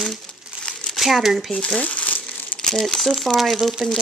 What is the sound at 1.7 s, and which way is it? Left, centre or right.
Crumpling, left.